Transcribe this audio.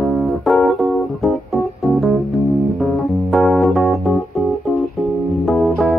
(no speech)